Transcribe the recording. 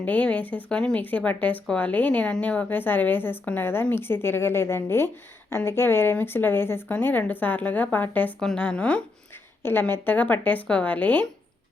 వేసేసుకొని మిక్సీ పట్టేసుకోవాలి. నేను అన్నీ ఒకేసారి వేసేసుకున్నా కదా, మిక్సీ తిరగలేదండి. అందుకే వేరే మిక్సీలో వేసేసుకొని 2 సార్లుగా పట్టేసుకున్నాను. ఇలా మెత్తగా పట్టేసుకోవాలి.